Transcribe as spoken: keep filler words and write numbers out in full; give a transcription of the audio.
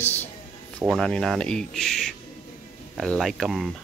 four ninety-nine each. I like 'em.